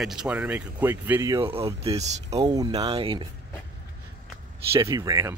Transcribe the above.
I just wanted to make a quick video of this 09 Chevy Ram.